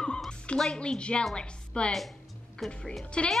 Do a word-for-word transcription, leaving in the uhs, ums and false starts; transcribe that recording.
Slightly jealous, but good for you. Today